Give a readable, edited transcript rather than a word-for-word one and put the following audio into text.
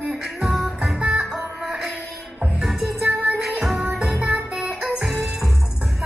の片思い、地上に降りた天使。